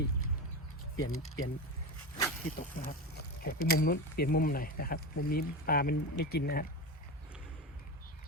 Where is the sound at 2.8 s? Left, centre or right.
Left.